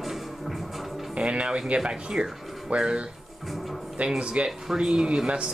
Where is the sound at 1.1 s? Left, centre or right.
Right.